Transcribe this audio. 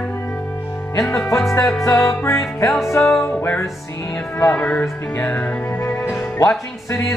In the footsteps of brave Kelso, where a sea of flowers began, watching cities.